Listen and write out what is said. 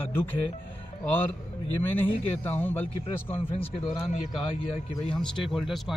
दुख है। और ये मैं नहीं कहता हूँ, बल्कि प्रेस कॉन्फ्रेंस के दौरान ये कहा गया कि भाई हम स्टेक होल्डर्स को।